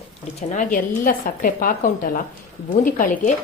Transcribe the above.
ನೋಡಿ, ಚೆನ್ನಾಗಿ ಎಲ್ಲ ಸಕ್ಕರೆ ಪಾಕ ಉಂಟಲ್ಲ, ಬೂಂದಿ ಕಾಳಿಗೆ.